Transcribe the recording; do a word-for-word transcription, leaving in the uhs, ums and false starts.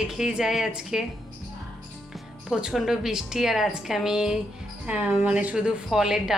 রেখেই যাই আজকে। প্রচণ্ড বৃষ্টি, আর আজকে আমি মানে শুধু ফলের ডাল।